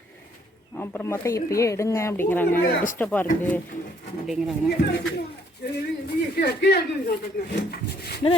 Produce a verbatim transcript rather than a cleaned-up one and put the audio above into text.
அப்புறம் பார்த்தா இப்பயே எடுங்க அப்படிங்கிறாங்க, டிஸ்டர்பாக இருக்குது அப்படிங்கிறாங்க. என்னது?